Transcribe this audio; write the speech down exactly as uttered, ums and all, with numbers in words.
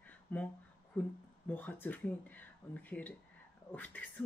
Мөн хүн муухай зүрхийн үнэхээр өвтгөсөн.